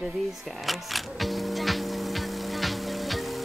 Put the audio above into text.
To these guys.